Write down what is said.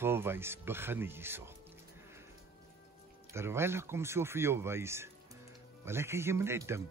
Wil wys, begin hierso. Terwyl ek hom so vir jou wys, wil ek hê jy moet net dink.